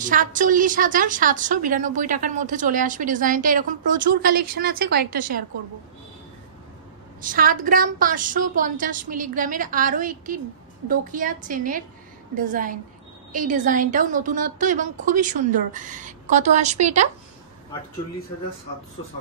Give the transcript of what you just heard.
47,792 টাকার মধ্যে চলে আসবে ডিজাইনটা। এরকম প্রচুর কালেকশন আছে, কয়েকটা শেয়ার করব। 7 গ্রাম 550 মিলিগ্রামের আরও একটি ডোকিয়া চেনের ডিজাইন। এই ডিজাইনটাও নতুনত্ব এবং খুবই সুন্দর। কত আসবে এটা? 48,700।